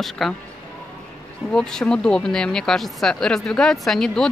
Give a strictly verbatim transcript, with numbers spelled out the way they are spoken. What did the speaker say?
В общем, удобные, мне кажется. Раздвигаются они до